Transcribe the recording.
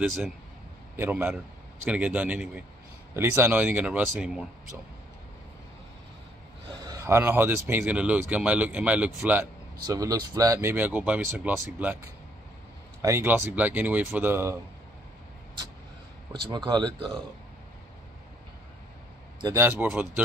This in. It don't matter. It's gonna get done anyway. At least I know it ain't gonna rust anymore. So I don't know how this paint's gonna look. It might look flat. So if it looks flat, maybe I go buy me some glossy black. I need glossy black anyway for the, whatchamacallit, the dashboard for the